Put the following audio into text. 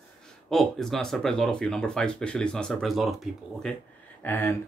Oh, it's gonna surprise a lot of you. Number 5 especially is gonna surprise a lot of people, okay? And